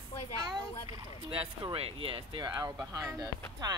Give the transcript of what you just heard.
Was at 11:30. That's correct. Yes, they're an hour behind us. Time.